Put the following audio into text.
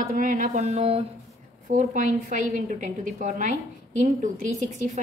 மாற்றணும்னா என்ன பண்ணணும்? 4.5 into 10 to the power 9 into 365.